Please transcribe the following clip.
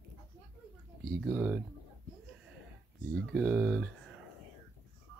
Be good. Be good.